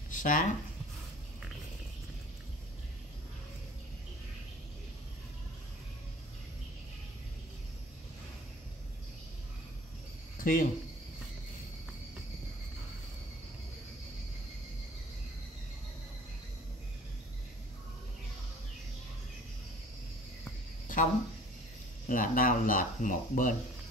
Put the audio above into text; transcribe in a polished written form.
Xá. Thiên. Thống là đau lệch một bên.